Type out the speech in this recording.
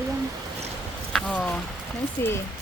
Oh, let me see.